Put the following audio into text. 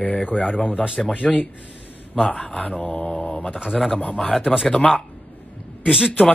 こういうアルバムを出して、もう非常に、まあ、また風邪なんかもまあ流行ってますけど、まあ、ビシッと。